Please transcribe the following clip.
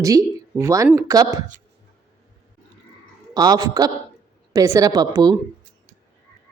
1 cup, half cup పెసరపప్పు.